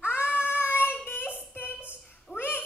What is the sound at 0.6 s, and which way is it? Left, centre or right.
Child singing, left.